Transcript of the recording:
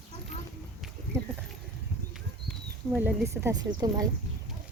हे बघा, मला दिसत असेल तुम्हाला.